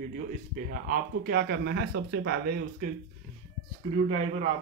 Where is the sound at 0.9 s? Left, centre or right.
Right.